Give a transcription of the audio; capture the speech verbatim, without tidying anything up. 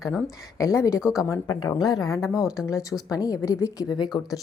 இருக்கணும். எல்லா வீடியோக்கும் கமெண்ட் பண்ணுறவங்கள ரேண்டமாக ஒருத்தவங்கள சூஸ் பண்ணி every week giveaway கொடுத்துட்டு.